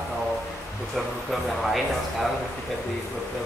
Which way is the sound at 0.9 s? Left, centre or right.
Centre.